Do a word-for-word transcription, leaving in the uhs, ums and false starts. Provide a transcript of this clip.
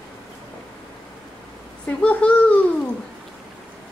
Say woohoo!